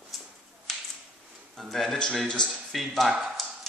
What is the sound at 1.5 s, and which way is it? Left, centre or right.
Speech, centre.